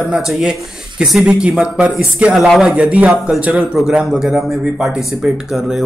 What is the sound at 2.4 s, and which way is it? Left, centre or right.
Speech, centre.